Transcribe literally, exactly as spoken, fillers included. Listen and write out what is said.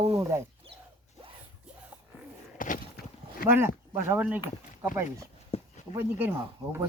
અવળું થાય. બસ લે, બસ હવે નહીં કપાઈ દઈશ. ઉપર નીકળી ઉપર.